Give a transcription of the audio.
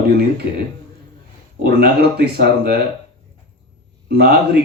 அப்படின்னு இருக்கு. ஒரு நகரத்தை சார்ந்த நாகரிக.